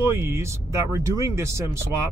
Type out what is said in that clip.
Employees that were doing this SIM swap.